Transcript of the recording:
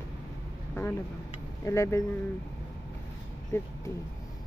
Ang ano ba? 11:50.